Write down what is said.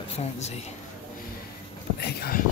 Fancy. But there you go.